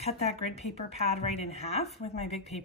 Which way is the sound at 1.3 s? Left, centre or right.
Centre.